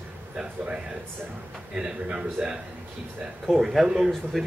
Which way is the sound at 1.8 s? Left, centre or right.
Centre.